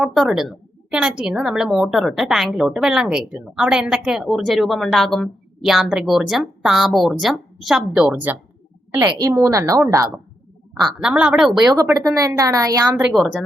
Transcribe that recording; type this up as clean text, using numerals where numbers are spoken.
Motor ഇടുന്നു. കിണറ്റിൽ നിന്ന് നമ്മൾ മോട്ടോർ ഇട്ട് ടാങ്കിലോട്ട് വെള്ളം കയറ്റുന്നു. അവിടെ എന്തൊക്കെ ഊർജ്ജ രൂപം ഉണ്ടാകും? യാന്ത്രികോർജം, താപോർജം, ശബ്ദോർജം, അല്ലെ? ഈ മൂന്നെണ്ണം ഉണ്ടാകും. നമ്മൾ അവിടെ ഉപയോഗപ്പെടുത്തുന്ന എന്താണ്? യാന്ത്രികോർജം.